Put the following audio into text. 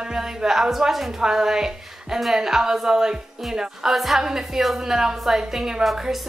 Really, but I was watching Twilight, and then I was all like, you know, I was having the feels, and then I was like thinking about Kristen.